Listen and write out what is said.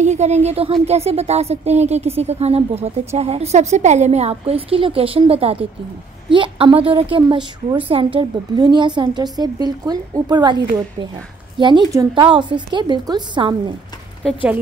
नहीं करेंगे तो हम कैसे बता सकते हैं कि किसी का खाना बहुत अच्छा है। तो सबसे पहले मैं आपको इसकी लोकेशन बता देती हूँ। ये अमादौरा के मशहूर सेंटर बबलूनिया सेंटर से बिल्कुल ऊपर वाली रोड पे है, यानी जुनता ऑफिस के बिल्कुल सामने। तो चलिए।